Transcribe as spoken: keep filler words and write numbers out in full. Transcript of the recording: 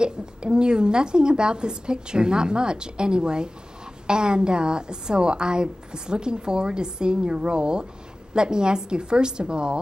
Knew nothing about this picture, not much anyway. And uh, so I was looking forward to seeing your role. Let me ask you first of all,